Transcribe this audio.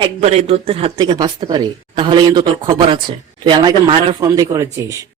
একবার এই দৈত্যের হাত থেকে বাঁচতে পারি, তাহলে কিন্তু তোর খবর আছে। তুই আমাকে মারার ফন্দি করেছিস।